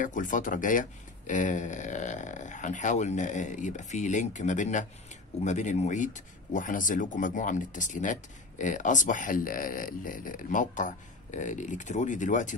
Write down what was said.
الفترة الجاية هنحاول يبقى في link ما بيننا وما بين المعيد، وهنزل لكم مجموعة من التسليمات. أصبح الموقع الإلكتروني دلوقتي.